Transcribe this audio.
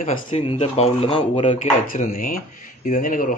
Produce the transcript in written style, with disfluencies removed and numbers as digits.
First இந்த பவுலில் தான் ஊற வைக்க வச்சுருந்தேன். இது வந்து எனக்கு ஒரு